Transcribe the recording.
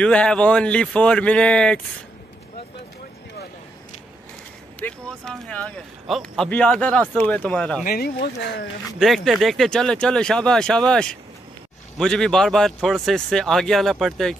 You have only 4 minutes. बस बस पहुंचने वाला हूँ। देखो वो सामने आ गया। अभी आधा रास्ता हुआ है तुम्हारा। नहीं, वो देखते देखते, चलो चलो, शाबाश शाबाश। मुझे भी बार बार थोड़ा सा इससे आगे आना पड़ता है।